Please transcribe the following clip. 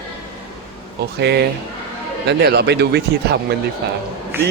โอเค นั้นเดี๋ยวเราไปดูวิธีทำกันดีกว่า